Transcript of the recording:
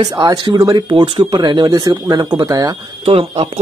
आज की वीडियो हमारी पोर्ट्स के ऊपर रहने वाली, जैसे मैंने आपको बताया, तो आपको।